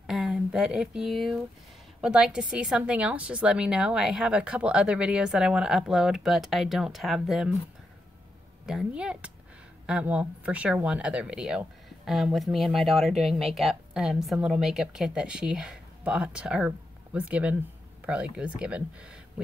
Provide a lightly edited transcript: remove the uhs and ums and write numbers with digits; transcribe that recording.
But if you would like to see something else, just let me know. I have a couple other videos that I want to upload, but I don't have them done yet. Well, for sure one other video with me and my daughter doing makeup, some little makeup kit that she bought or was given, probably was given.